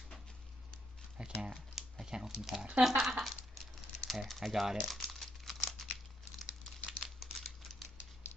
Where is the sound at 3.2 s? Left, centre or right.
Centre.